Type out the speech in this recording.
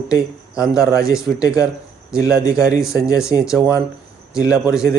आमदार राजेश विटेकर, जिल्हाधिकारी संजय सिंह चौहान, जिल्हा परिषद.